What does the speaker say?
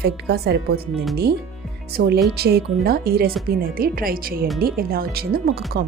పర్ఫెక్ట్గా సరిపోతుందండి. So late చేయకుండా ఈ రెసిపీని అయితే ట్రై చేయండి. ఎలా వచ్చిందో మాకు.